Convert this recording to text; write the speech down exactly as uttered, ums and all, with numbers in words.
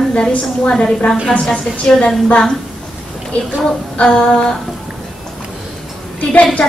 Dari semua, dari brankas, kas kecil dan bank itu uh, tidak dicatat.